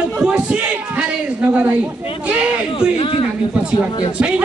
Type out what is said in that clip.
कोशी खारेज नगराई 1, 2, 3 हामी पछि हट्ने छैन।